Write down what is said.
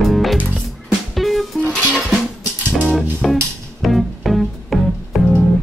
(no speech)